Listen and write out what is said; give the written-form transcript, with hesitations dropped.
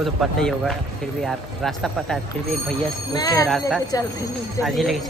तो पता ही होगा, फिर भी आप रास्ता पता है, फिर भी एक भैया से पूछे रास्ता। चल रही हूँ। आज ही लेके।